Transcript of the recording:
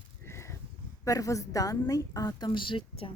Первозданний атом життя.